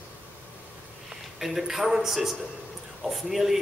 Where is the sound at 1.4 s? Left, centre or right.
Centre.